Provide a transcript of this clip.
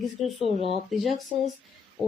gün sonra rahatlayacaksınız.